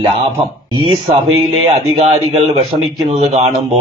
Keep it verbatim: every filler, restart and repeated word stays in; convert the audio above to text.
ലാഭം. ഈ സഭയിലെ അധികാരികൾ വിഷമിക്കുന്നത് കാണുമ്പോൾ.